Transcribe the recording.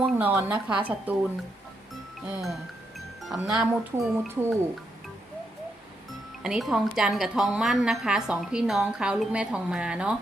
วงนอนนะคะสตูล ทำหน้ามุทู่มุทู่ อันนี้ทองจันทร์กับทองมั่นนะคะสองพี่น้องเขาลูกแม่ทองมาเนาะ